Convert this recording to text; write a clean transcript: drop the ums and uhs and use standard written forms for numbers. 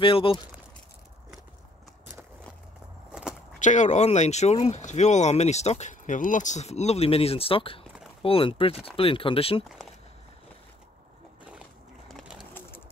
Available. Check out our online showroom to view all our Mini stock. We have lots of lovely Minis in stock, all in brilliant condition.